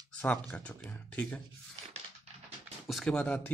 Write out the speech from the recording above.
समाप्त कर चुके हैं। ठीक है, उसके बाद आती